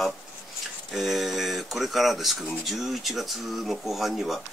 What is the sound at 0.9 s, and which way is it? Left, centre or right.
Speech, centre.